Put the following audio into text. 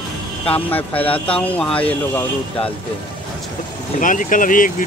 काम मैं फैलाता हूँ, वहाँ ये लोग अवरोध डालते हैं। अच्छा प्रधान जी, कल अभी एक।